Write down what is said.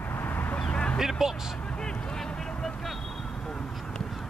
In the box.